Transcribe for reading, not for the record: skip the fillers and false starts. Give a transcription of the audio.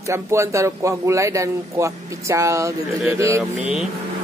Campur antara kuah gulai dan kuah pical gitu. Jadi mie.